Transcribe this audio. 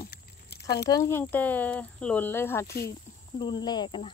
ข้างเทิงแฮงแต่หล่นเลยค่ะ ที่รุ่นแรกอะนะ